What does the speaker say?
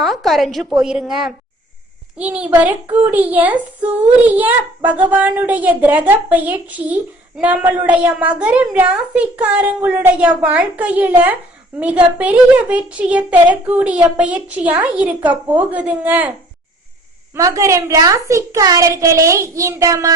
கரைஞ்சு போயிருங்க. இனி வரக்கூடிய சூரிய பகவானுடைய கிரக பெயர்ச்சி நம்மளுடைய மகரம் ராசிக்காரங்களுடைய வாழ்க்கையில மிக பெரிய வெற்றியை தரக்கூடிய பயிற்சியா இருக்க போகுதுங்க. மகரம் ராசிக்காரர்களே, இந்த